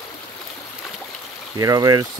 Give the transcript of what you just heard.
Quiero ver si